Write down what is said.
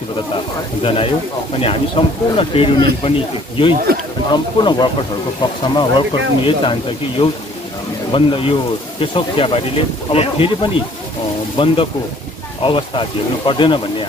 प्रतिबद्धता जनायो। अनि हामी सम्पूर्ण ट्रेड युनियन पनि यही सम्पूर्ण वर्कर्सहरूको पक्षमा, वर्कर पनि यही चाहन्छ कि यो बन्द, यो पेशोक चियाबारीले अब फेरि पनि बन्दको अवस्था झेल्नु पर्दैन भन्ने।